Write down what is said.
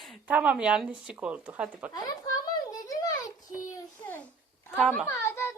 Tamam, yanlışlık oldu. Hadi bakalım. Anne, parmağım neden açıyorsun? Tamam. Parmağım.